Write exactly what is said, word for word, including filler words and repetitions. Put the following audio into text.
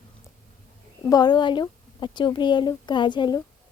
বড় আলু বা চুবড়ি আলু, গাছ আলু।